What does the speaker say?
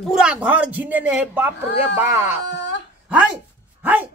पूरा घर घिनेने है बाप रे बाप। हाय हाय।